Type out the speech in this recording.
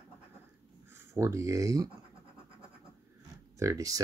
48, 37.